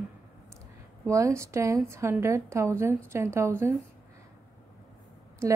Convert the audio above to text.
Ones, tens, hundred, thousands, 10,000.